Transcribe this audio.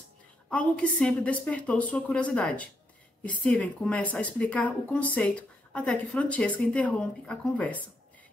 Algo que sempre despertou sua curiosidade. Steven começa a explicar o conceito até que Francesca interrompe a conversa.